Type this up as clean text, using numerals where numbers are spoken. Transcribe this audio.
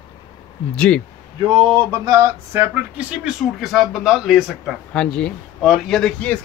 जी। जो बंदा सेपरेट किसी भी सूट के साथ बंदा ले सकता है। हाँ जी। और ये देखिए।